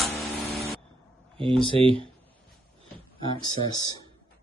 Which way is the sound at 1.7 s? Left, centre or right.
Centre.